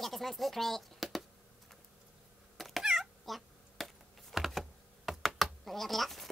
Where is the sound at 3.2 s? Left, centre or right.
Centre.